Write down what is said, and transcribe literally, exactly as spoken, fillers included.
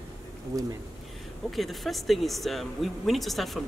women? Okay, the first thing is um, we, we need to start from